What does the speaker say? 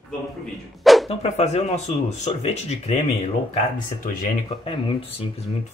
Vamos pro vídeo. Então, para fazer o nosso sorvete de creme low carb cetogênico é muito simples, muito